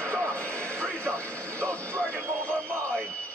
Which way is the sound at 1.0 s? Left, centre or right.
Left.